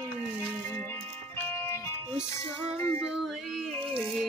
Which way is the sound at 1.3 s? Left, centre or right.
Left.